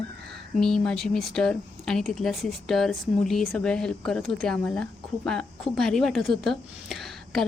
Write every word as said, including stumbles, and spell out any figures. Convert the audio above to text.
मी, माझे मिस्टर आणि तिथल्या सिस्टर्स, मुली सगळ्या हेल्प करत होते आम्हाला. खूप खूप भारी वाटत होतं. कारण.